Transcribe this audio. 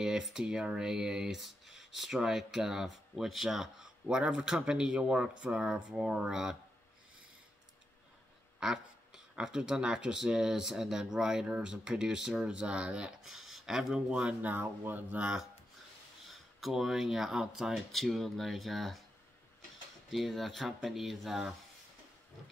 SAG-AFTRA strike, which whatever company you work for actors and actresses, and then writers and producers, everyone was going outside to like these companies.